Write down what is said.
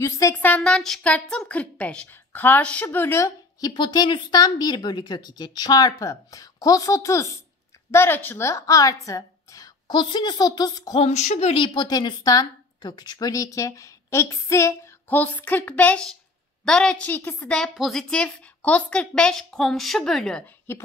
180'den çıkarttım 45. Karşı bölü hipotenüsten 1 bölü kök 2 çarpı kos 30 dar açılı artı kosinüs 30 komşu bölü hipotenüsten kök 3 bölü 2 eksi kos 45 dar açı ikisi de pozitif, kos 45 komşu bölü.